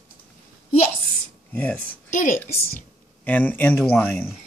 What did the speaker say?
Yes. Yes. It is. And wine.